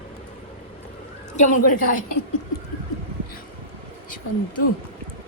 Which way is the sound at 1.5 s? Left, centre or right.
Left.